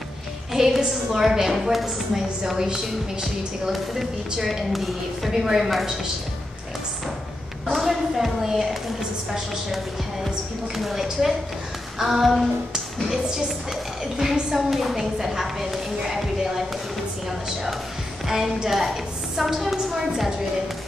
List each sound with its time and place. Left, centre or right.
0.5 s a woman's voice: centre
7.8 s a woman's voice: centre
10.8 s a woman's voice: centre
14.5 s a woman's voice: centre
18.2 s a woman's voice: centre